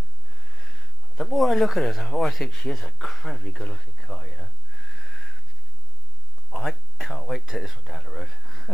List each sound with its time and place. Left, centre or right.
0.6 s speech: centre
4.8 s a sound: centre
6.6 s speech: centre